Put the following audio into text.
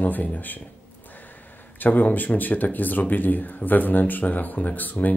Zastanowienia się. Chciałbym, abyśmy dzisiaj taki zrobili wewnętrzny rachunek sumienia.